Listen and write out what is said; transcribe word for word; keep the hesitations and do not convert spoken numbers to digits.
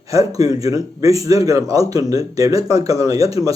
Her kuyumcunun beş yüzer gram altınını devlet bankalarına yatırması.